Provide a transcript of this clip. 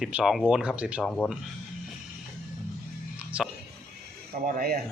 12 โวลต์ครับ 12 โวลต์ กระบอกไหนอ่ะ